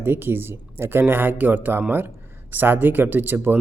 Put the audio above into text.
KG. এখানে হাগ্গি অর্থ আমার, সাদিক অর্থ হচ্ছে।